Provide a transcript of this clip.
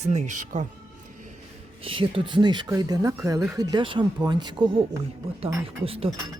Знижка. Ще тут знижка йде на келихи для шампанського. Ой, бо там їх просто.